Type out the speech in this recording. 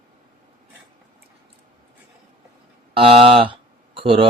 A, kuro.